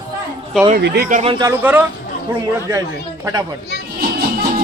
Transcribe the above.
તો હવે વિધિ કરવાનું ચાલુ કરો, થોડું મુહૂર્ત જાય છે, ફટાફટ.